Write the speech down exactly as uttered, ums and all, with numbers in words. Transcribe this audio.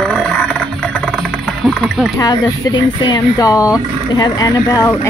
Have the Sitting Sam doll. They have Annabelle.